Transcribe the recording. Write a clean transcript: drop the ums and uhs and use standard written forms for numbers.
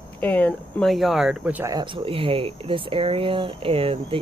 And my yard, which I absolutely hate, this area and the